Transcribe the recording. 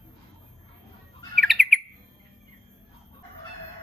(no speech)